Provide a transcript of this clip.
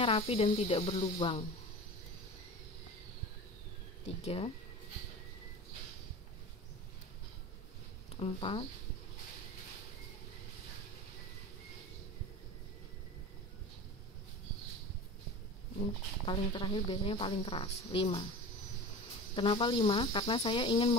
Rapi dan tidak berlubang. 3, 4, ini paling terakhir biasanya paling keras, 5. Kenapa 5? Karena saya ingin